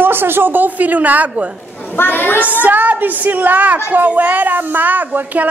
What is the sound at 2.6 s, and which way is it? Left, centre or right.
A woman's voice, right.